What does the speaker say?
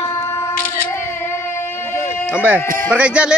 Ambe, barkai jale.